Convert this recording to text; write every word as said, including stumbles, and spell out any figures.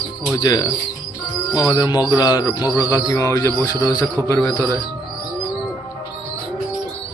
ওই যে আমাদের মগরার মগরা কাকিমা ওই যে বসে রয়েছে খোপের ভেতরে।